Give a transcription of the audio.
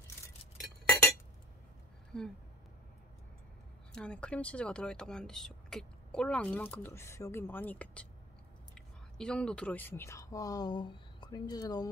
안에 크림치즈가 들어있다고 하는데 이렇게 꼴랑 이만큼 들어있어. 여기 많이 있겠지? 이 정도 들어있습니다. 와우, 크림치즈 너무.